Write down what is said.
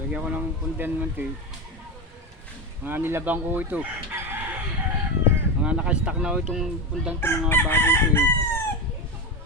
Lagyan ko ng pundan man ito eh. Mga nilabang ko ito. Mga naka-stock na itong pundan to, mga bago ito eh.